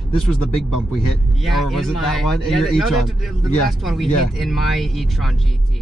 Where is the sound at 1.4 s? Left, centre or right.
Centre.